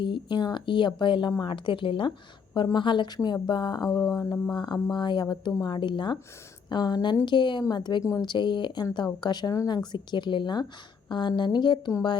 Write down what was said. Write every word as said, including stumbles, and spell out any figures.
ಈ ಹಬ್ಬ ಎಲ್ಲ ಮಾಡ್ತಿರಲಿಲ್ಲ. ವರಮಹಾಲಕ್ಷ್ಮಿ ಹಬ್ಬ ನಮ್ಮ ಅಮ್ಮ ಯಾವತ್ತೂ ಮಾಡಿಲ್ಲ. ನನಗೆ ಮದುವೆಗೆ ಮುಂಚೆ ಅಂಥ ಅವಕಾಶವೂ ನಂಗೆ ಸಿಕ್ಕಿರಲಿಲ್ಲ. ನನಗೆ ತುಂಬ.